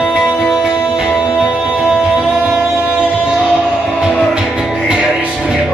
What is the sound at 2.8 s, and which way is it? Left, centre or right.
Music, right.